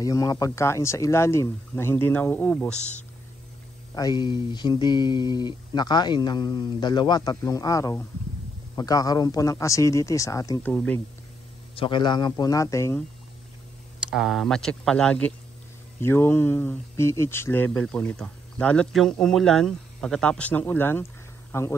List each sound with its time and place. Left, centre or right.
0.0 s speech: centre
3.9 s speech: centre
11.7 s speech: centre
13.9 s speech: centre